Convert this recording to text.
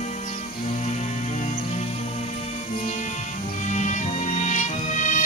(no speech)